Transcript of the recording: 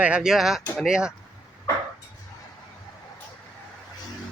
ครับเยอะฮะวันนี้ฮะ